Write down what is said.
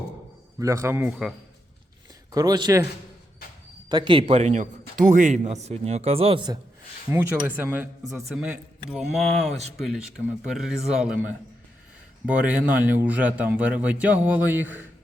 Бляха-муха. Коротше, такий пареньок. Тугий у нас сьогодні оказався. Мучилися ми за цими двома ось шпилечками, перерізали ми. Бо оригінальні вже там витягувало їх.